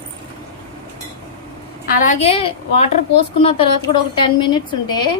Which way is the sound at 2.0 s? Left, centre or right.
Left.